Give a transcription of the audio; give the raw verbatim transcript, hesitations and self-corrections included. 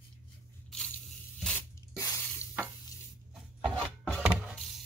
(no speech)